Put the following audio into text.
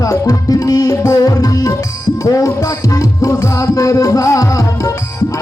কুটনি বড়ি বউটা কিন্তু জানের জান।